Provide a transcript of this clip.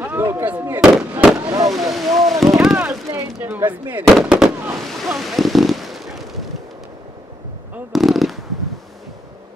Nu, kas mėnesį. Kas mėnesį.